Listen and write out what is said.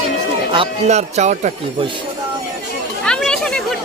আপনার চাওয়াটা কি বৈশ? আমরা এখানে ঘুরতে।